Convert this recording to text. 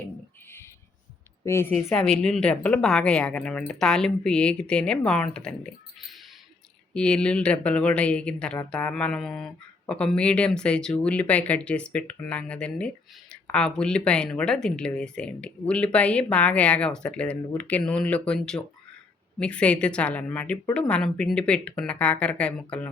వేసేసి ఆ వెల్లుల్లి రెబ్బలు బాగా ఏగనివ్వండి. తాలింపు ఏగితేనే బాగుంటుందండి. ఈ వెల్లుల్లి రెబ్బలు కూడా వేగిన తర్వాత మనము ఒక మీడియం సైజు ఉల్లిపాయ కట్ చేసి పెట్టుకున్నాం కదండి, ఆ ఉల్లిపాయను కూడా దీంట్లో వేసేయండి. ఉల్లిపాయ బాగా ఏగవసరం లేదండి, ఊరికే నూనెలో కొంచెం మిక్స్ అయితే చాలన్నమాట. ఇప్పుడు మనం పిండి పెట్టుకున్న కాకరకాయ ముక్కలను.